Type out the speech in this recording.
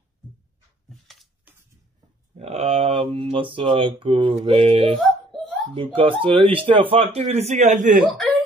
Masuaku ve Lucas Torreira. İşte farklı birisi geldi.